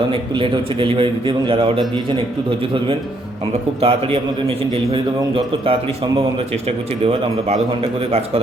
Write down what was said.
একটু লেট হচ্ছে ডেলিভারি দিতে, এবং যারা অর্ডার দিয়েছেন একটু ধৈর্য ধরবেন। আমরা খুব তাড়াতাড়ি আপনাদের মেশিন ডেলিভারি দেবো এবং যত তাড়াতাড়ি সম্ভব আমরা চেষ্টা করছি দেওয়ার। আমরা 12 ঘন্টা করে কাজ করা।